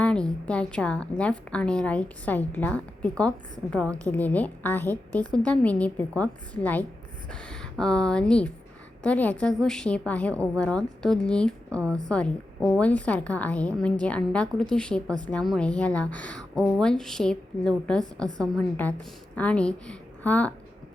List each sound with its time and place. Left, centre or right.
0.0 s a woman's voice: centre